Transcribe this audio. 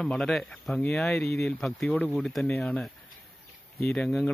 വളരെ ഭംഗിയായ രീതിയിൽ ഭക്തിയോടുകൂടി തന്നെയാണ് ഈ രംഗങ്ങൾ.